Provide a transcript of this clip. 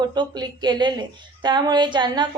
Photo click केलेले. त्यामुळे ज्यांना.